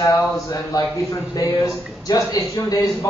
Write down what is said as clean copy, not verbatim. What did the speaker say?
Cells and like different layers. Just assume there is